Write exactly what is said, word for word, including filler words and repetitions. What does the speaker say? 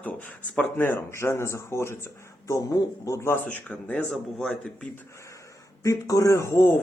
З партнером вже не захочеться. Тому, будь ласочка, не забувайте під, підкориговувати.